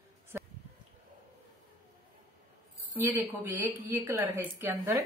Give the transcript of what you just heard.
ये देखो भी एक ये कलर है इसके अंदर।